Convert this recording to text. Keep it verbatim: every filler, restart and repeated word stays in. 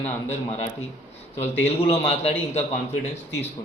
అందరు మరాఠీ. సో వాళ్ళు తెలుగులో మాట్లాడి ఇంకా కాన్ఫిడెన్స్ తీసుకున్నారు.